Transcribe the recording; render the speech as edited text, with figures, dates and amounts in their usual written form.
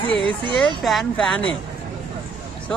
ఏసీయే, fan ఫ్యానే. So.